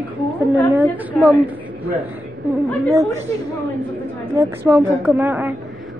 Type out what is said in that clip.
For the next month. Next month will come out.